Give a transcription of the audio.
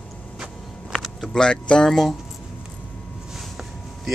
The black thermal. The